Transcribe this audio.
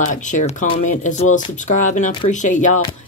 Like, share, comment, as well as subscribe, and I appreciate y'all.